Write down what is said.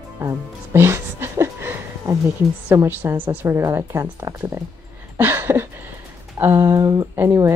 space. I'm making so much sense, I swear to God, I can't talk today. Anyway.